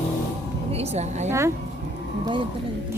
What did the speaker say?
Yung isa, ayan. Ha? May bayad pala dito.